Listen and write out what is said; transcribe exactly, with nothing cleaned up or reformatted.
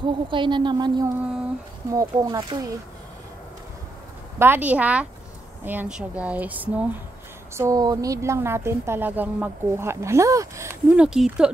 Huhukay na naman yung mokong na to eh. Body ha? Ayan siya guys, no? So, need lang natin talagang magkuha na. Hala, no, nakita.